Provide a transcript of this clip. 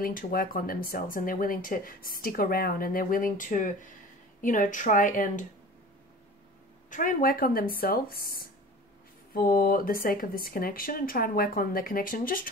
To work on themselves, and they're willing to stick around, and they're willing to, you know, try and work on themselves for the sake of this connection, and try and work on the connection. Just